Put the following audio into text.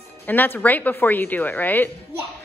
And that's right before you do it, right? Yeah.